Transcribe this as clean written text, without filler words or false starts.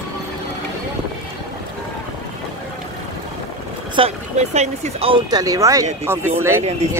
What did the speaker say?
So we're saying this is Old Delhi, right? Yeah, this is Old Delhi and this is